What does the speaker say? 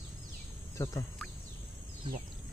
ചത്ത? ഇല്ല.